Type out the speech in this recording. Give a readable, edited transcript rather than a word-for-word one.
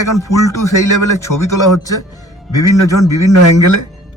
এখন ফুল টু সেই লেভেলের ছবি তোলা হচ্ছে, বিভিন্ন জন বিভিন্ন অ্যাঙ্গেলে।